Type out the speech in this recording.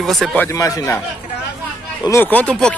Você pode imaginar. Ô Lu, conta um pouquinho.